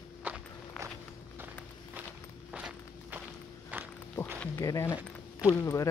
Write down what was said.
Oh, kene enek pool.